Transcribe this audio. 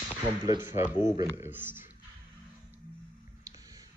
Komplett verbogen ist.